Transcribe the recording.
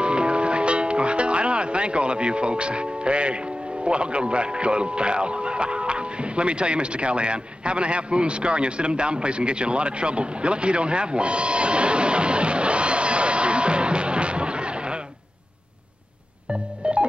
I don't know how to thank all of you folks. Hey, welcome back, little pal. Let me tell you, Mr. Callahan, having a half-moon scar in your sit-'em-down place can get you in a lot of trouble. You're lucky you don't have one.